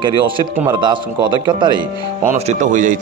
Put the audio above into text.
ଅସିତ କୁମାର ଦାସଙ୍କ ଅଧ୍ୟକ୍ଷତାରେ ଅନୁଷ୍ଠିତ ହୋଇଯାଇଛି।